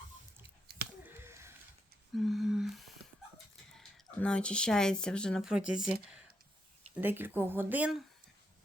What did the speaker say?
Вона очищається вже на протязі декількох годин.